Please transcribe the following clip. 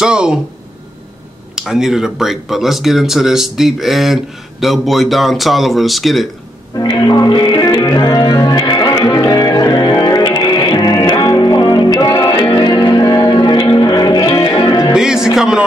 So I needed a break, but let's get into this Deep End, Doe Boy Don Toliver. Let's get it. Beezy coming on.